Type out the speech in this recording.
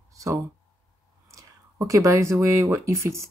So, okay, by the way, if it's